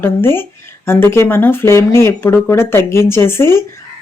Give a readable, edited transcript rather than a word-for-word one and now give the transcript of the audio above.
ఉంటుంది. అందుకే మనం ఫ్లేమ్ని ఎప్పుడు కూడా తగ్గించేసి.